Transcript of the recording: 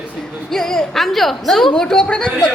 આમ જો શું? મોટું આપણે નથી.